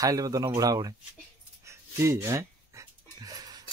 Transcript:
खाई लेबे दोनों बूढ़ा बूढ़ी की हैं।